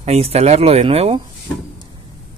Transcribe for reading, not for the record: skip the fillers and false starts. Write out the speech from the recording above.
A instalarlo de nuevo.